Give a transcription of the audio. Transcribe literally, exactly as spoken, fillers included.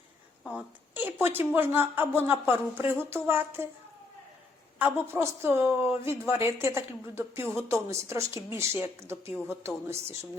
От. І потім можна або на пару приготувати, або просто відварити. Я так люблю до півготовності, трошки більше, як до півготовності, щоб не